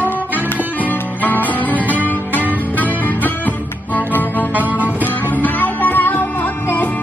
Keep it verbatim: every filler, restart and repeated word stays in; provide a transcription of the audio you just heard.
前から思って。